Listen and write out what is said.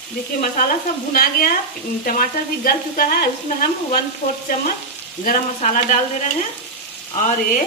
देखिए मसाला सब भुना गया, टमाटर भी गल चुका है। उसमें हम 1/4 चम्मच गरम मसाला डाल दे रहे हैं और ये।